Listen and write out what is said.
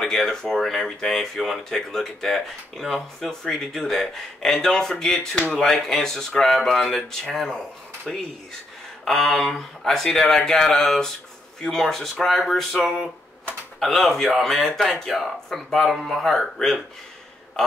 Together for and everything. If you want to take a look at that, you know, feel free to do that. And don't forget to like and subscribe on the channel, please. I see that I got a few more subscribers, so I love y'all, man. Thank y'all from the bottom of my heart, really.